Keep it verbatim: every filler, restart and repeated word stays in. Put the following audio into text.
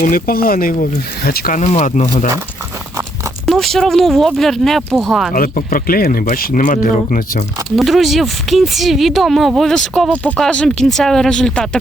Ну, непоганий воблер. Гачка нема одного, да? Ну, все одно воблер непоганий. Але проклеєний, бачиш, нема Ну. дирок на цьому. Ну, друзі, в кінці відео ми обов'язково покажемо кінцевий результат.